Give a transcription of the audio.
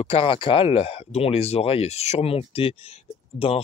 Le caracal, dont les oreilles surmontées d'un